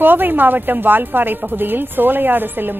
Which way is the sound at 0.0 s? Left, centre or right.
Right.